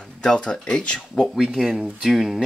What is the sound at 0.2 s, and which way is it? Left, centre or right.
Speech, centre.